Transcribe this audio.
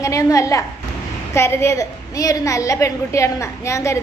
അങ്ങനെയൊന്നുമല്ല കരുതിയത്. നീ ഒരു നല്ല പെൺകുട്ടിയാണെന്നാ ഞാൻ കരുതി.